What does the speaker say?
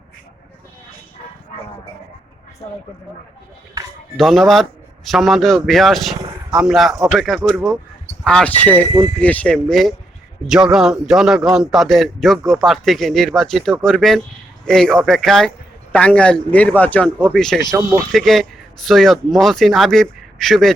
সবাইকে ধন্যবাদ। ধন্যবাদ সম্মানিত ভিউয়ার্স, আমরা অপেক্ষা করব আসছে 29শে মে জনগণ তাদের যোগ্য প্রার্থীকে নির্বাচিত করবেন। এই অপেক্ষায় টাঙ্গাইল নির্বাচন অফিসের সম্মুখ থেকে সৈয়দ মহসিন হাবিব শুভেচ্ছা।